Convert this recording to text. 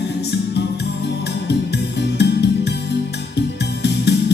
Of home.